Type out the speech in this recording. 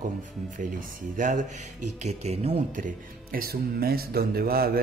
Con felicidad y que te nutre. Es un mes donde va a haber